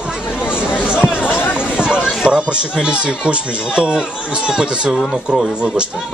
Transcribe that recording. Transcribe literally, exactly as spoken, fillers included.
Прапорщик міліції Кучміч готовий іскупити свою вину кров'ю, вибачте.